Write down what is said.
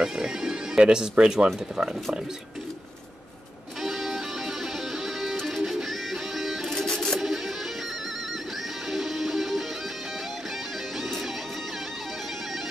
3. Okay, this is bridge 1 through the fire and the flames.